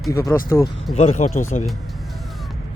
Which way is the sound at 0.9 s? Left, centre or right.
Left.